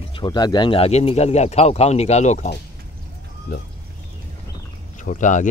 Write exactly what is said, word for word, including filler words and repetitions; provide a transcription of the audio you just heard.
छोटा गैंग आगे निकल गया, खाओ खाओ निकालो खाओ, लो छोटा आगे।